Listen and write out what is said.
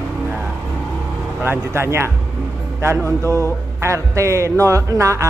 Nah, kelanjutannya. Dan untuk RT 06.